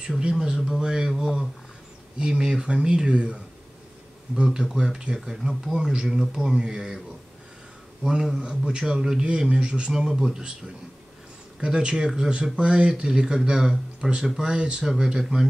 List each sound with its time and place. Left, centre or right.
0.2 s speech: centre
4.6 s speech: centre
8.0 s speech: centre
11.6 s speech: centre